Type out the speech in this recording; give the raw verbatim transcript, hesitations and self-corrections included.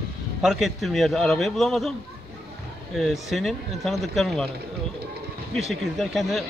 Park ettiğim yerde arabayı bulamadım. Ee, senin tanıdıkların var. Bir şekilde kendi